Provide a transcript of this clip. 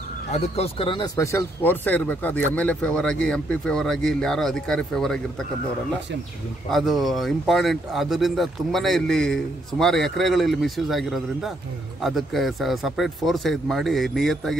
ಅದಕ್ಕೋಸ್ಕರನೇ ಸ್ಪೆಷಲ್ ಫೋರ್ಸೇ ಇರಬೇಕು. ಅದು MLA favour ಆಗಿ, MP favour ಆಗಿ, ಇಲ್ಲಿ ಯಾರೋ ಅಧಿಕಾರಿ ಫೇವರ್ ಆಗಿರ್ತಕ್ಕಂಥವ್ರಲ್ಲ, ಅದು ಇಂಪಾರ್ಟೆಂಟ್. ಅದರಿಂದ ತುಂಬಾ ಇಲ್ಲಿ ಸುಮಾರು ಎಕರೆಗಳು ಇಲ್ಲಿ ಮಿಸ್ಯೂಸ್ ಆಗಿರೋದ್ರಿಂದ ಅದಕ್ಕೆ ಸಪ್ರೇಟ್ ಫೋರ್ಸ್ ಇದು ಮಾಡಿ ನಿಯತ್ತಾಗಿ.